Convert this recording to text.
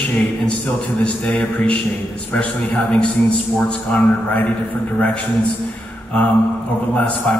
And still to this day appreciate, especially having seen sports gone in a variety of different directions over the last 5.